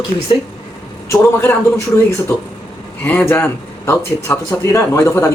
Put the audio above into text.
কি হয়েছে? চরম আকারে আন্দোলন শুরু হয়ে গেছে তো। হ্যাঁ যান, তাও ছাত্রছাত্রীরা 9 দফা দাবি।